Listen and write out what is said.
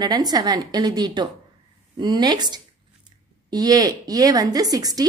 107 எழுதிட்டோம். நெக்ஸ்ட் ஏ வந்து 60.